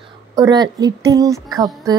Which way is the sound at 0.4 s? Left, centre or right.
Centre.